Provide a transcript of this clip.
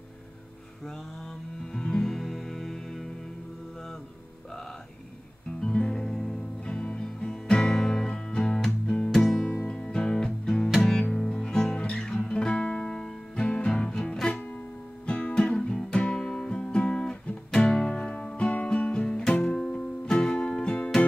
From Lullaby Bay.